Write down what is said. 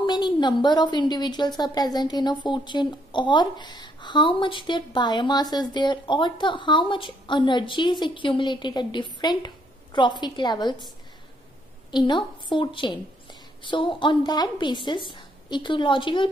Many number of individuals are present in a food chain, or how much their biomass is there, or how much energy is accumulated at different trophic levels in a food chain. So on that basis, ecological